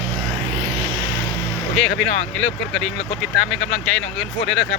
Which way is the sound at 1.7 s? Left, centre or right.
Centre.